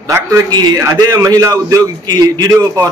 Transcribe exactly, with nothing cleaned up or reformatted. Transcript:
డాక్టర్కి అదే మహిళా ఉద్యోగికి డిడిఓ పవర్.